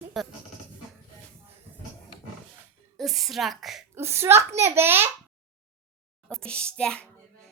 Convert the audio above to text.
Israk. Israk ne be? İşte.